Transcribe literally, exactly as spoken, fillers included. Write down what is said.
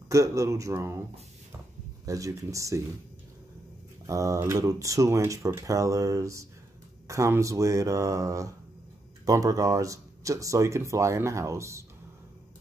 Good little drone, as you can see. Uh, little two inch propellers. Comes with uh, bumper guards just so you can fly in the house.